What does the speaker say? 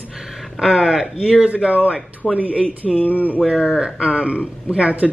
Years ago, like 2018, where we had to